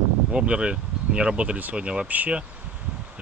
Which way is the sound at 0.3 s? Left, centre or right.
Right.